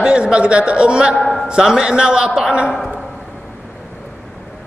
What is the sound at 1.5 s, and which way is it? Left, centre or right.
Speech, centre.